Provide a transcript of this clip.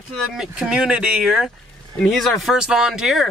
To the community here, and he's our first volunteer.